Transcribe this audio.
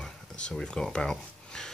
So we've got about